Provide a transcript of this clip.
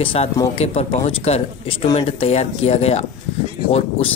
के साथ मौके पर पहुंचकर इंस्ट्रूमेंट तैयार किया गया और उस।